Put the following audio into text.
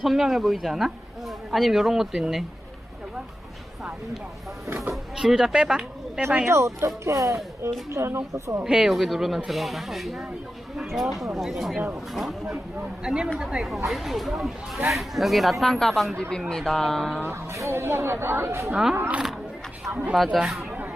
선명해 보이지 않아? 아니면 이런 것도 있네. 줄자 빼봐. 빼봐요. 진짜 어떻게 이렇게 해놓고서 배 여기 누르면 들어가. 제가 그럼 찾아볼까? 여기 라탄 가방집입니다. 어? 맞아.